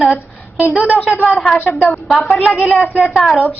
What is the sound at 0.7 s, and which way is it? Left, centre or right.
Speech, left.